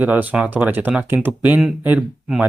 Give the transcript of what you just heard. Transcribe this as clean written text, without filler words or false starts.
তাদের শনাক্ত করা যেত না, কিন্তু পেনের।